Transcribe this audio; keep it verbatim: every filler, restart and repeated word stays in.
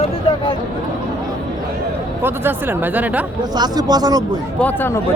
কত চাচ্ছিলেন ভাইজান এটা? চাচ্ছি পঁচানব্বই। পঁচানব্বই।